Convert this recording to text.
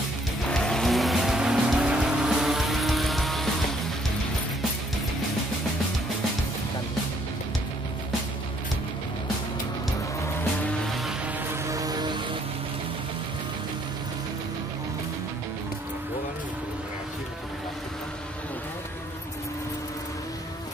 Bola nih reaksi.